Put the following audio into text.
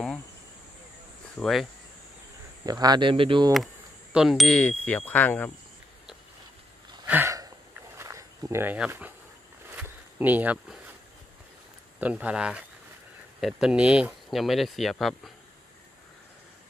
สวย เดี๋ยวพาเดินไปดูต้นที่เสียบข้างครับ เหนื่อยครับ นี่ครับ ต้นพารา แต่ต้นนี้ยังไม่ได้เสียบครับ